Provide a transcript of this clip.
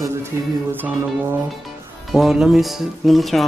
The TV was on the wall. Well, let me turn.